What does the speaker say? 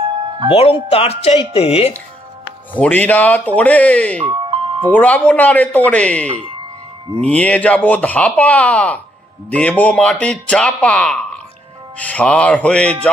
বরং তার চাইতে হরিনাথ ওরে পোড়াবো না রে তোরে, নিয়ে যাব ধাপা, দেব মাটির চাপা, সার হয়ে।